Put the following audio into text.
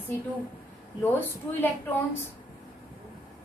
C2 lose 2 electrons.